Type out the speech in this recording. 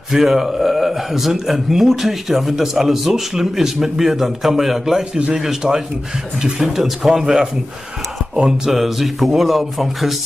Wir sind entmutigt. Ja, wenn das alles so schlimm ist mit mir, dann kann man ja gleich die Segel streichen und die Flinte ins Korn werfen und sich beurlauben vom Christ.